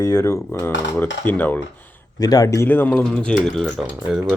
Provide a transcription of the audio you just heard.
ഈ ഒരു വൃത്തി ഉണ്ടാവുള്ളൂ. ഇതിന്റെ അടിയിൽ നമ്മളൊന്നും ചെയ്തിട്ടില്ല കേട്ടോ. ഇത്.